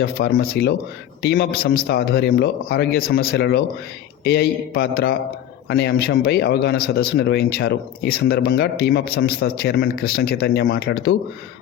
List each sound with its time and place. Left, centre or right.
0.0 s speech: left